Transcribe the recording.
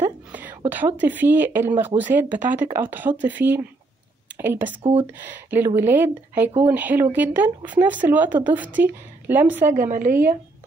وتحطي فيه المخبوزات بتاعتك أو تحطي فيه البسكوت للولاد، هيكون حلو جدا، وفي نفس الوقت ضفتي لمسة جمالية.